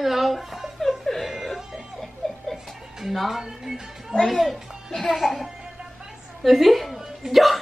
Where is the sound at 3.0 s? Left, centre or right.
Centre.